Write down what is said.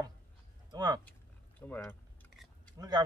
Đúng không? Đúng rồi. Nước cam.